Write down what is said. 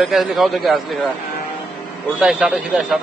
कैसे लिखा उधर क्या लिख रहा है, उल्टा स्टार्ट है सीधा स्टार्ट।